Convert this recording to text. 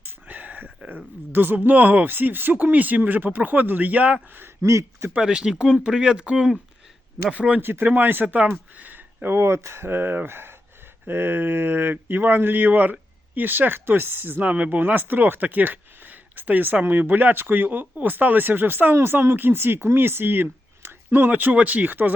До зубного, всю комісію ми вже попроходили. Я, мій теперішній кум, привіт, кум, на фронті, тримайся там. От, Іван Лівар і ще хтось з нами був. Нас трьох таких з тією самою болячкою. Осталися вже в самому-самому кінці комісії. Ну, на чувачі, хто.